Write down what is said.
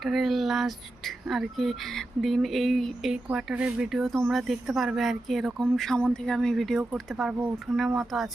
Last আর কি দিন, এই কোয়ার্টারের ভিডিও তোমরা দেখতে পারবে আর কি। এরকম সামন থেকে আমি ভিডিও করতে পারবো, উঠোনের মতো আছে।